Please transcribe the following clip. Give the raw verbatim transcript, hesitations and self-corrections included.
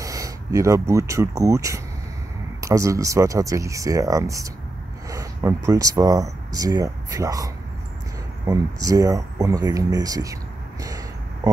Jeder Boot tut gut. Also es war tatsächlich sehr ernst. Mein Puls war sehr flach und sehr unregelmäßig.